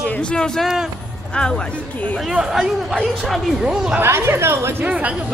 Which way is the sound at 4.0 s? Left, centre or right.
Right.